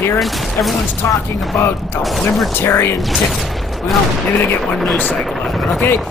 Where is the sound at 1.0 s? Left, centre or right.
Left.